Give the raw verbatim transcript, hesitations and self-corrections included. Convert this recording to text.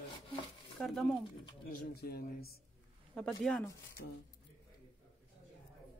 Cardamome. نجمتي يا ناس. Badiana. آه.